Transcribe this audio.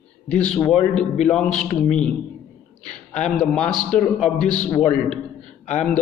This world belongs to me. I am the master of this world. I am the